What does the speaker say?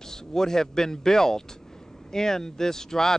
Would have been built in this dry